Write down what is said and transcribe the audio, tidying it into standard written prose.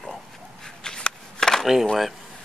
Anyway.